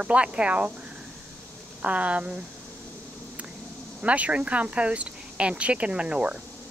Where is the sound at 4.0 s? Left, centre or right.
Right.